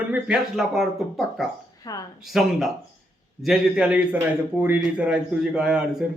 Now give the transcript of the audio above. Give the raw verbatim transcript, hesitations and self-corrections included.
पण मी फॅसला पाडतो पक्का. हा. समजा ज्याची त्याला विचारायचं, पोरीला विचारायचं, तुझी काय अडचण.